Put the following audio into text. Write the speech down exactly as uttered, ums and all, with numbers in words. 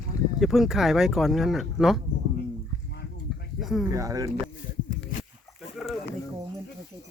อย่าเพิ่งขายไว้ก่อนงั้นอ่ะเนาะ อืม อืม คือเริน